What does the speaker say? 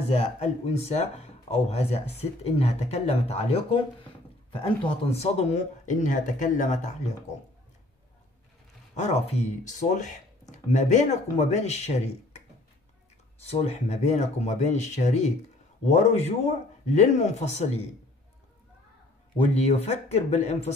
الأنثى أو هذا الست إنها تكلمت عليكم، فأنتوا هتنصدموا إنها تكلمت عليكم. أرى في صلح ما بينكم وما بين الشريك، صلح ما بينكم وما بين الشريك، ورجوع للمنفصلين. واللي يفكر بالانفصال.